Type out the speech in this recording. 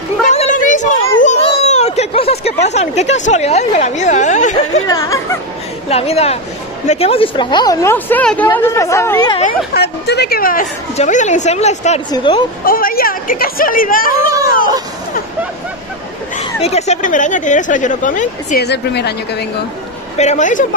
¡Va de lo mismo! ¡Wow! ¡Qué cosas que pasan! ¡Qué casualidades de la vida, eh! La vida. La vida. ¿De qué vas disfrazado? No sé, ¿de qué vas Yo no lo disfrazado? Sabría, ¿eh? ¿Tú de qué vas? Yo voy del Ensemble Stars, ¿y tú? ¡Oh, vaya! ¡Qué casualidad! ¿Y que es el primer año que vienes a la Eurocomic? Sí, es el primer año que vengo. Pero me ha dicho un